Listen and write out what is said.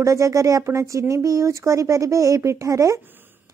ଗୁଡ଼ ଜାଗାରେ ଆପଣ ଚିନି ବି ୟୁଜ୍ କରିପାରିବେ ଏଇ ପିଠାରେ।